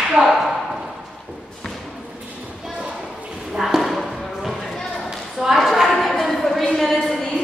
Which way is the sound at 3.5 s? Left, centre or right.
Centre.